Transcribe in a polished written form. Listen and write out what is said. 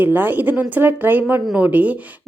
ಇಲ್ಲ. ಇದನ್ನೊಂದ್ಸಲ ಟ್ರೈ ಮಾಡಿ ನೋಡಿ.